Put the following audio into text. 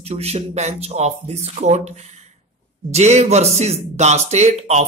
Constitution Bench of this court, J versus the State of